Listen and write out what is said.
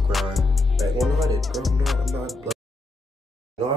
Grind. Back 100, bro. I'm not. No,